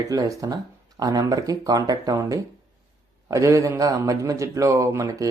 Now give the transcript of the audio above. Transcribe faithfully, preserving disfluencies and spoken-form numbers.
టైటిల్లో ఇస్తున్నా, ఆ నెంబర్కి కాంటాక్ట్ అవ్వండి. అదేవిధంగా మధ్య మధ్యలో మనకి.